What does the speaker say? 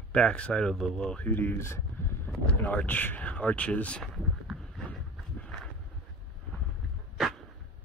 Backside of the little hoodoos and arches.